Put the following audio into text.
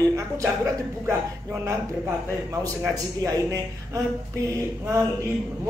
Aku jam pira dibuka nyonang berkate mau sing ngaji kiyaine apik ngalim.